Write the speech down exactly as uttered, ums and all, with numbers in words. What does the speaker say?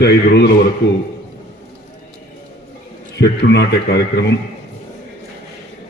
ఐదు రోజుల వరకు చెట్లు నాటే కార్యక్రమం.